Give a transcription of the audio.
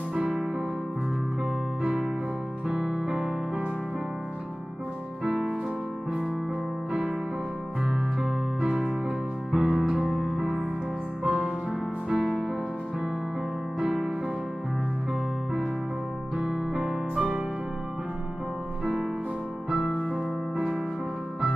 (no speech)